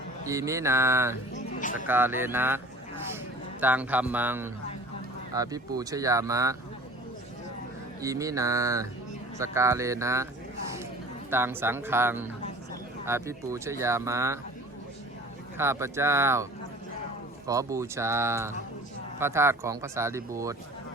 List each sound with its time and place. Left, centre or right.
0.3 s speech: centre
1.4 s a sound: left
1.9 s a man's voice: centre
3.6 s a man's voice: centre
8.0 s speech: centre
11.3 s speech: centre
15.5 s speech: centre